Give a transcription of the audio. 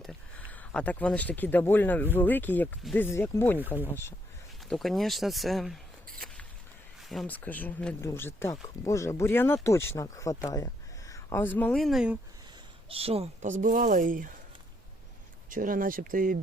А так вони ж такі довольно великі, як десь як бонька наша. То, звісно, це, я вам скажу, не дуже. Так, боже, бур'яна точно хватає. А ось з малиною, що, позбивала її. Вчора начебто її.